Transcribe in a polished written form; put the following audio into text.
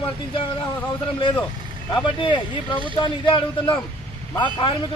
వర్తించే అవసరం లేదు. కాబట్టి ఈ ప్రభుత్వాన్ని ఇదే అడుగుతున్నాం, మా కార్మికులు.